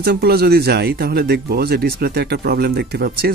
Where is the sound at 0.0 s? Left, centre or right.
Right.